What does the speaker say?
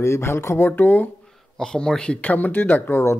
এই ভাল খবৰটো অসমৰ শিক্ষামন্ত্ৰী ডাক্তৰ।